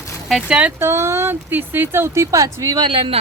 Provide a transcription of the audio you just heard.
ह्याच्यात तिसरी, चौथी, पाचवी वाल्यांना.